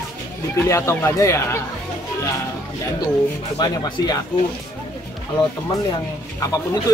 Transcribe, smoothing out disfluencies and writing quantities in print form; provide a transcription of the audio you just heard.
Dipilih atau enggaknya ya tergantung. Cuman yang pasti aku kalau temen yang apapun itu.